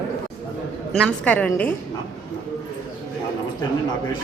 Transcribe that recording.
నమస్కారం అండి. నమస్తే అండి, నా పేరు.